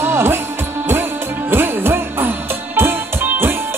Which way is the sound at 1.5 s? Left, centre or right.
Right.